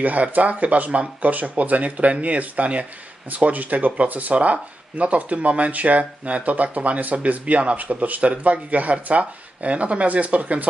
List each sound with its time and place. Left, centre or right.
0.0 s speech: right